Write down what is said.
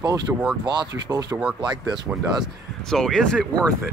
Supposed to work. Voughts are supposed to work like this one does. So is it worth it?